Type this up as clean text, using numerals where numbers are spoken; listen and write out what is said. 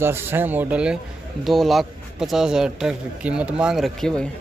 2006 model है, 2,50,000 tractor कीमत मांग रखी है भाई।